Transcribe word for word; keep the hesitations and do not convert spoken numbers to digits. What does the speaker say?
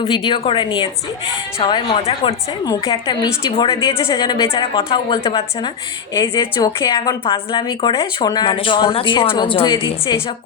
Video করে নিয়েছি। সবাই মজা করছে, মুখে একটা মিষ্টি ভরে দিয়েছে, সেজন্য বেচারা কথাও বলতে পারছে না। এই যে চোখে এখন ফাজলামি করে সোনার জল মানে সোনা ছোঁয়ানো দিয়ে চোখ ধুয়ে জল দিয়ে। দিচ্ছে, এসব।